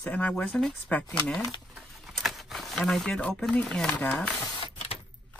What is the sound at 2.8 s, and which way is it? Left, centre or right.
Speech, centre.